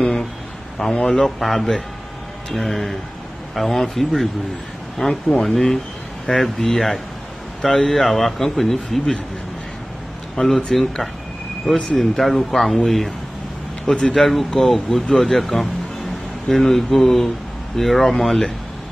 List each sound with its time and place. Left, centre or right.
1.0 s speech: centre
5.0 s speech: left
5.4 s speech: centre
10.3 s speech: centre
14.1 s speech: centre